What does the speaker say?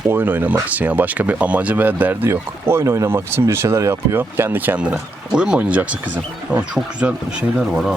Oyun oynamak için ya. Başka bir amacı veya derdi yok. Oyun oynamak için bir şeyler yapıyor kendi kendine. Oyun mu oynayacaksın kızım? Ama çok güzel şeyler var ha.